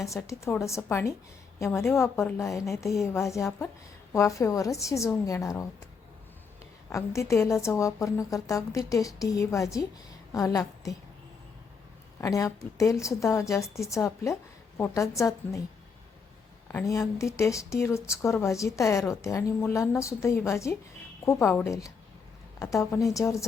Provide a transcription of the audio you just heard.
यासाठी थोडंसं पाणी यामध्ये वापरलं आहे, नाही तर हे भाज्या आपण वाफेवरच शिजवून घेणार आहोत. अगदी तेलाचा वापर न करता अगदी टेस्टी ही भाजी लागते आणि तेलसुद्धा जास्तीचं आपल्या पोटात जात नाही आणि अगदी टेस्टी रुचकर भाजी तयार होते आणि मुलांनासुद्धा ही भाजी खूप आवडेल. आता आपण ह्याच्यावर.